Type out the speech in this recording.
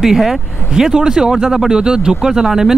है, ये थोड़ी सी और ज़्यादा बड़ी होती है तो झुककर चलाने में।